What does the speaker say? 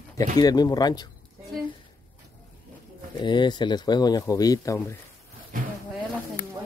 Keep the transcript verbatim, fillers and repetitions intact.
De aquí del mismo rancho. Sí. Eh, se les fue doña Jovita, hombre. Se fue la señora.